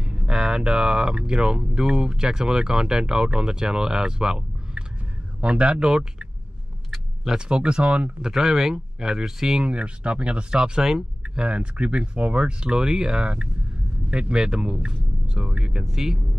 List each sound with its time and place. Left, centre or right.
0.0 s speech: centre
7.3 s speech: centre
8.2 s speech: centre
9.7 s speech: right
11.4 s speech: right; by 16.2 s centre